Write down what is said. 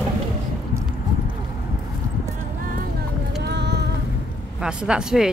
Right, so that's really